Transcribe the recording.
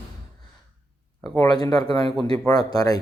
ആ കോളേജിന്റെ ഇറക്കുന്ന കുന്തിപ്പുഴ എത്താറായി.